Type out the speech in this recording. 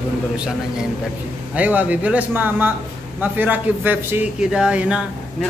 Bun barusan nanyain Pepsi. Ayo Habibi les ma fi rakib Pepsi kida hina.